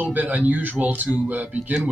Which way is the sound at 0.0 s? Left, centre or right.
Right.